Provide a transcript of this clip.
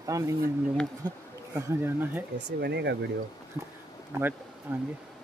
पता नहीं है हम लोगों को कहाँ जाना है, कैसे बनेगा वीडियो, बट आगे।